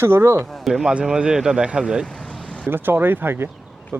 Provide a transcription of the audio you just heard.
গরু মাঝে মাঝে এটা দেখা যায়, এগুলো চড়াই থাকে। তো।